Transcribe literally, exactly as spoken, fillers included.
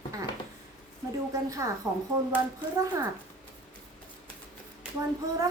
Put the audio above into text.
อ่ะ มาดูกันค่ะของคนวันพฤหัส วันพฤ